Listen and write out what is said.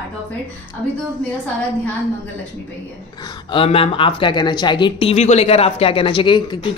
Of it. अभी तो मेरा सारा ध्यान मंगल लक्ष्मी पे ही है। मैम आप क्या कहना चाहेंगे टीवी को लेकर, आप क्या कहना चाहेंगे? क्योंकि